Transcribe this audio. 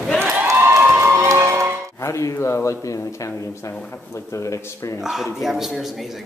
How do you like being in the Canada Games now? Like the experience? What do you The atmosphere is amazing.